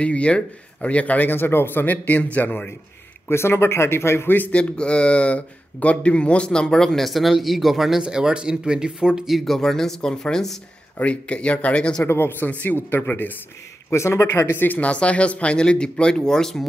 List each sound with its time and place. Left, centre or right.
0.0 s speech: left
1.3 s speech: left
3.3 s speech: left
4.5 s speech: left; by 9.4 s centre
9.4 s speech: centre
11.0 s speech: left
12.0 s speech: left
13.9 s speech: left; by 16.6 s centre